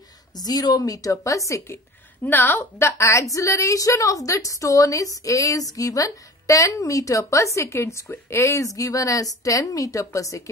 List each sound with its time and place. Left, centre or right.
0.4 s a woman's voice: left
2.2 s a woman's voice: left